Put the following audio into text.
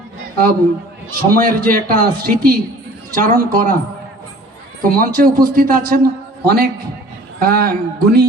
সময়ের যে একটা স্মৃতি চারণ করা। তো মঞ্চে উপস্থিত আছেন অনেক গুণী।